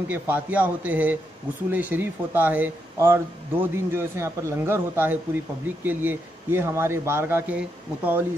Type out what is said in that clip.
के फातिहा होते हैं, गुसूल शरीफ होता है और 2 दिन जो है यहाँ पर लंगर होता है पूरी पब्लिक के लिए। ये हमारे बारगाह के मुतवली।